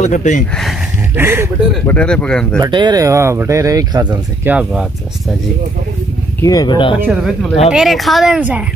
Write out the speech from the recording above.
کٹیں۔ بٹیرے پکائن سے۔ بٹیرے، واہ، بٹیرے وی کھادن سے۔ کیا بات ہے استاد جی۔ کیویں بیٹا؟ بٹیرے کھادن سے۔